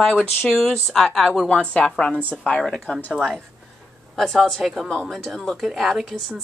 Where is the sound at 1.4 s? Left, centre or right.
Left.